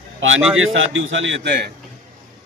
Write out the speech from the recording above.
पाणी जे 7 दिवसाला येत आहे.